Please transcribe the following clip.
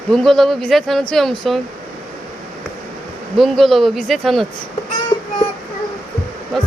Bungalovu bize tanıtıyor musun? Bungalovu bize tanıt. Evet. Nasıl?